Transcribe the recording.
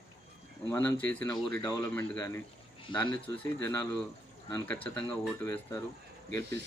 మనం చేసిన ఊరి డెవలప్మెంట్ కానీ దాన్ని చూసి జనాలు నన్ను ఖచ్చితంగా ఓటు వేస్తారు, గెలిపిస్తారు.